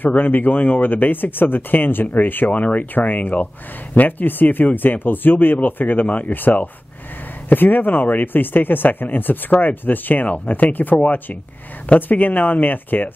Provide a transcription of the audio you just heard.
We're going to be going over the basics of the tangent ratio on a right triangle. And after you see a few examples, you'll be able to figure them out yourself. If you haven't already, please take a second and subscribe to this channel. And thank you for watching. Let's begin now on MathCat.